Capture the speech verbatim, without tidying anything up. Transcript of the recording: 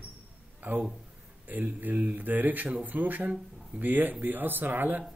أو ال direction of motion بيأثر على.